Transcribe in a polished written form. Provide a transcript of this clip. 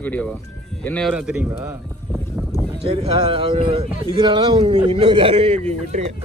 வீடியோவா? என்ன யாரும் தெரியுங்களா? சரி, அவர் இதனாலதான் உங்களுக்கு இன்னும் யாருமே இருக்கீங்க, விட்டுருங்க.